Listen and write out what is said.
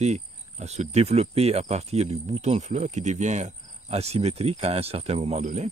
À se développer à partir du bouton de fleur qui devient asymétrique à un certain moment donné.